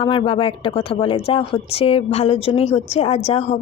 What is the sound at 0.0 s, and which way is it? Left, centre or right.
Speech, left.